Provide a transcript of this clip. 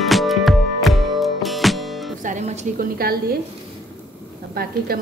तो सारे मछली को निकाल दिए। अब बाकी का।